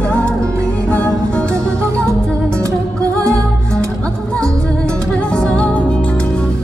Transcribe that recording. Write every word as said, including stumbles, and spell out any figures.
아마도 다들 그럴 거야. 아마도 다들 그래서.